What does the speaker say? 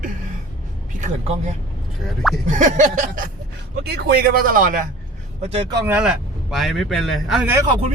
พี่เขินกล้องแค่ เขินดิ เมื่อกี้คุยกันมาตลอดนะพอเจอกล้องนั้นแหละ ไปไม่เป็นเลยอ่ะไงขอบคุณ